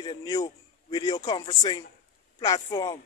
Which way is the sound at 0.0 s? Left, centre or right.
Centre.